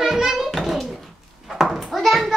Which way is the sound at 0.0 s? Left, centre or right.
Centre.